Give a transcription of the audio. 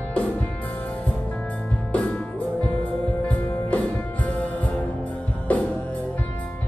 Words are not.